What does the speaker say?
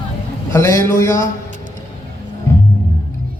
హల్లెలూయా.